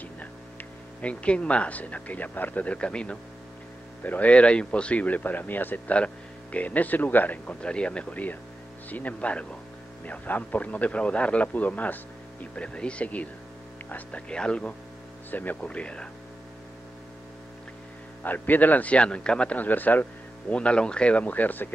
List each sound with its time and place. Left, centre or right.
0.0 s speech: left
18.2 s speech: left